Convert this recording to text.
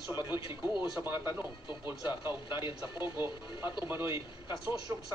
Sumagot si Guo sa mga tanong tungkol sa kaugnayan sa Pogo at umano'y kasosyong sa